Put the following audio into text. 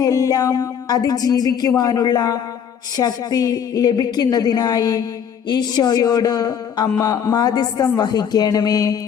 എല്ലാം അതിജീവിക്കുവാനുള്ള ശക്തി ലഭിക്കുന്നതിനായി ഈശോയോട് അമ്മ മാധ്യസ്ഥം വഹിക്കണമേ.